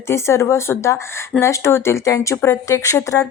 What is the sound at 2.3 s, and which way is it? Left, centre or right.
Speech, left.